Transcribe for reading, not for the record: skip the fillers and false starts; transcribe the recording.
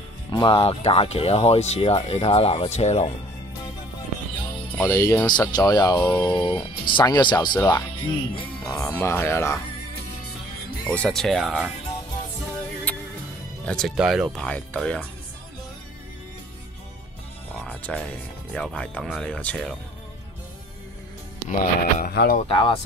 咁啊，假期啊開始啦，你睇下嗱個車龍，我哋已經塞咗有3個小時啦。啊，咁啊係啊嗱，好塞車啊！一直都喺度排隊啊！哇，真係有排等啊呢個車龍。咁啊，Hello，打話。